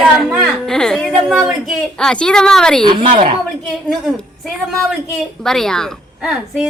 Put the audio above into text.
അമ്മ സീതമ്മ വിളിക്ക്. ആ, സീതമ്മ പറയ്. അമ്മ പറ. സീതമ്മ വിളിക്ക്. സീതമ്മ വിളിക്ക്. പറയാ. ആ.